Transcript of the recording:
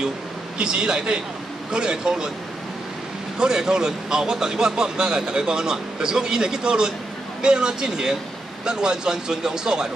其实伊内底可能会讨论，可能会讨论，吼，但是我毋敢共大家讲按怎，就是讲𪜶会去讨论，欲按怎进行，咱完全尊重诉愿。